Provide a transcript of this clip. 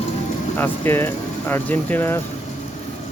আজকে আর্জেন্টিনার।